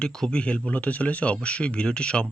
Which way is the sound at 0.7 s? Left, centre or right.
Left.